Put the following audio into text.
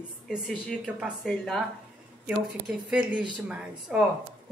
Esses dias que eu passei lá, eu fiquei feliz demais. Ó.